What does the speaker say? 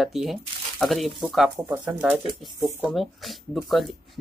जाती है। अगर ये बुक आपको पसंद आए तो इस बुक को मैं बुक का।